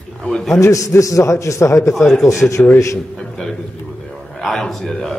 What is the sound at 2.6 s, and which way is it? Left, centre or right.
Speech, left.